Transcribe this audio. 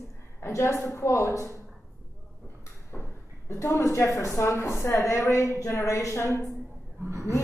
And just to quote, Thomas Jefferson said, every generation